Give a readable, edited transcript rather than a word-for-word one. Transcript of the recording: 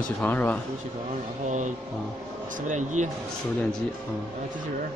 铣床是吧？铣床，然后伺服电机，伺服电机，然后机器人。